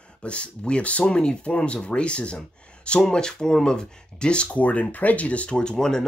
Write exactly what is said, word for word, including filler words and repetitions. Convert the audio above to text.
But we have so many forms of racism, so much form of discord and prejudice towards one another.